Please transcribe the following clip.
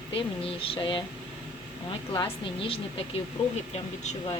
Темнішає. Ой, класний, ніжний такий упругий, прям відчуваю.